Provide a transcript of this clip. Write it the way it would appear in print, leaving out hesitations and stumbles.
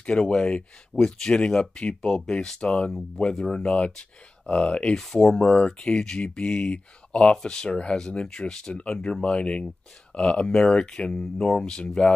Get away with ginning up people based on whether or not a former KGB officer has an interest in undermining American norms and values.